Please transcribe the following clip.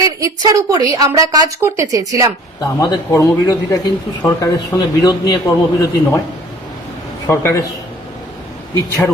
ইচ্ছার উপরেই আমরা কাজ করতে চেয়েছিলাম। তা আমাদের কর্মবিরতিটা কিন্তু সরকারের সঙ্গে বিরোধ নিয়ে কর্মবিরতি নয়, সরকারের ইচ্ছার।